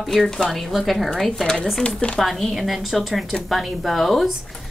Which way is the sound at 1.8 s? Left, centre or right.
Centre.